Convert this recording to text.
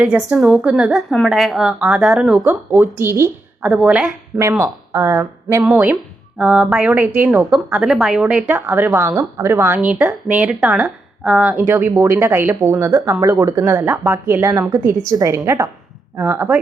Just നോക്കുന്നത് നമ്മുടെ ആധാർ നോക്കും, OTV, അതുപോലെ മെമ്മോയും ബയോഡേറ്റയും നോക്കും. അതിൽ ബയോഡേറ്റ അവർ വാങ്ങും. അവർ വാങ്ങിയിട്ട് നേരിട്ടാണ് ഇന്റർവ്യൂ ബോർഡിന്റെ കയ്യിൽ പോകുന്നത്, നമ്മൾ കൊടുക്കുന്നതല്ല. ബാക്കിയെല്ലാം നമുക്ക് തിരിച്ചു തരും കേട്ടോ. അപ്പോൾ.